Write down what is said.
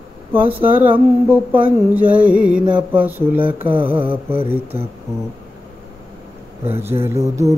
పసరంబు పంజైన పసుల కాపరి తప్పు ప్రజలు.